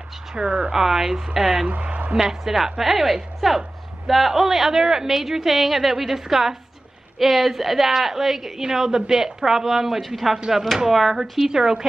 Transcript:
Her eyes and messed it up. But anyways, so the only other major thing that we discussed is that, like, you know, the bit problem, which we talked about before. Her teeth are okay.